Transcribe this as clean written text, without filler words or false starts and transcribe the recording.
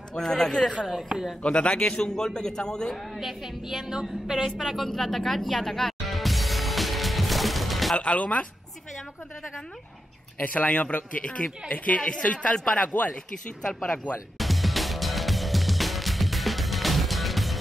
O en el ataque. Es que déjala, es que ya. Contraataque es un golpe que estamos defendiendo, pero es para contraatacar y atacar. ¿Algo más? Si fallamos contraatacando. Esa es la misma es que sois tal para cual, es que sois tal para cual.